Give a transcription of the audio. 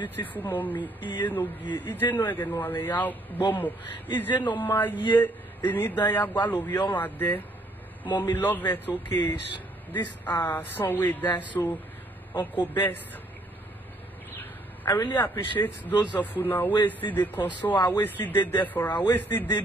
Beautiful mommy, iye no gie, ije no ege no ame ya gbomo, ije no ma ye eni dan ya gwalo vi ọmwa dẹ. Mommy Lovett, okay, this son wey die so, Uncle Best. I really appreciate those of una wey still dey console her, wey still dey there for her, wey still dey.